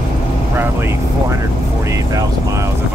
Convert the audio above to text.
Probably 448,000 miles. If